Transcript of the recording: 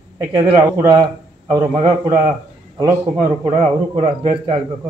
ಯಾಕೆಂದರೆ ಅವ್ರು ಕೂಡ, ಅವರ ಮಗ ಕೂಡ ಅಲೋಕ್ ಕುಮಾರ್ ಕೂಡ, ಅವರು ಕೂಡ ಅಭ್ಯರ್ಥಿ ಆಗಬೇಕು.